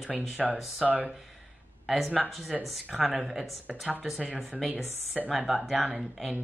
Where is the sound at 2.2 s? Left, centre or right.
Centre.